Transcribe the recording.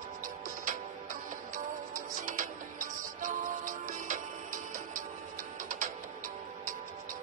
Composing the story.